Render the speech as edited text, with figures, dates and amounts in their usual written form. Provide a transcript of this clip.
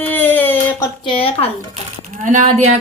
കുറച്ച് കണ്ടിട്ട്. നാദിയ.